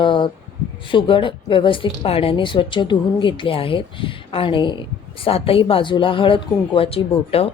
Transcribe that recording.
सुगड व्यवस्थित पाण्याने स्वच्छ धुवून घेतले आहेत आणि सातही बाजूला हळद कुंकवाची बोटं.